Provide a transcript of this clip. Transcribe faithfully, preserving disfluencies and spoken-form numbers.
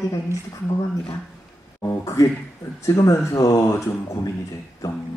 있는지도 궁금합니다. 어, 그게 찍으면서 좀 고민이 됐던.